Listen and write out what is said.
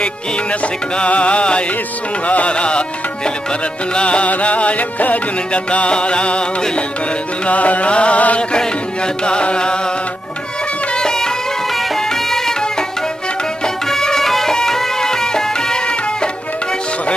ڪين سڪائي سونهارا، دلبر دلارا اکين جا تارا، دلبر دلارا اکين جا تارا.